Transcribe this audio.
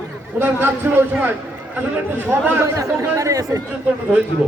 ওনার কাজ ছিল ওই সময় আসলে একটা সভা হয়েছিল।